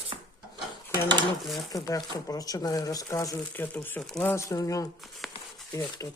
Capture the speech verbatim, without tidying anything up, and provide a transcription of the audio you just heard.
Я не люблю, як то дехто починає розказувати, яке то все класне в ньому, як то.